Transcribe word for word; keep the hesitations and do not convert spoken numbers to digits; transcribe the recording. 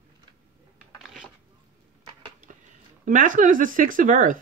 The masculine is the Six of Earth.